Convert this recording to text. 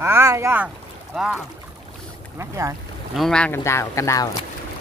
À, ra. Ra. Mát rồi. Nó mang cành đào, cành đào.